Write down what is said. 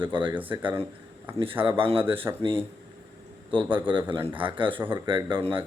করা গেছে। কারণ আপনি সারা বাংলাদেশ আপনি তোলপাড় করে ফেলেন, ঢাকা শহর ক্র্যাকডাউন না।